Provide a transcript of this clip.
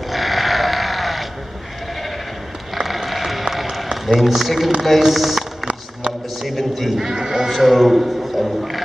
Then second place is number 17, also an